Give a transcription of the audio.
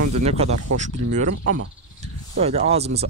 De ne kadar hoş bilmiyorum ama böyle ağzımızı